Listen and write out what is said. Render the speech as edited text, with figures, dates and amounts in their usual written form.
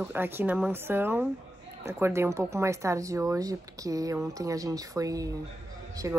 Aqui na mansão, acordei um pouco mais tarde hoje, porque ontem a gente chegou.